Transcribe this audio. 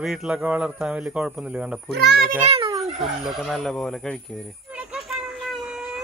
വീട്ടിലൊക്കെ വളർത്താൻ വലിയ കുഴപ്പമൊന്നുമില്ല. കണ്ട പുല്ലൊക്കെ നല്ല പോലെ കഴിക്കും.